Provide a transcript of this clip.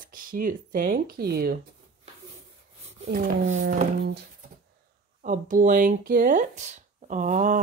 Cute. Thank you. And a blanket. Ah,